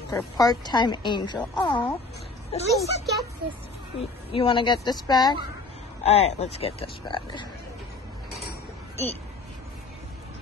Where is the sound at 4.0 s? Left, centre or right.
Centre.